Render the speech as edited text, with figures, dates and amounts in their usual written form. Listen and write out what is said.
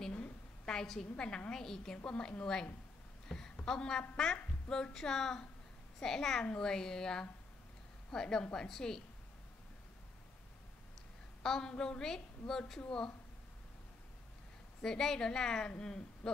Đến tài chính và lắng nghe ý kiến của mọi người. Ông Park Virtual sẽ là người hội đồng quản trị. Ông Loris Virtual. Dưới đây đó là đội.